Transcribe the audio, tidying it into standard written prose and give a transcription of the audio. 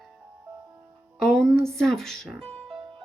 On zawsze.